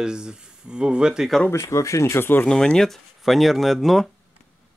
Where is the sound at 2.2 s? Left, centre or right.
Left.